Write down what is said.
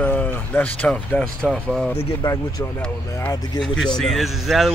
That's tough. That's tough. To get back with you on that one, man. I have to get with you on that one. See, this is exactly.